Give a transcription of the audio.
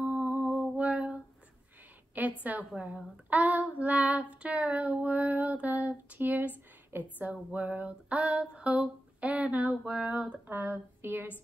World. It's a world of laughter, a world of tears. It's a world of hope and a world of fears.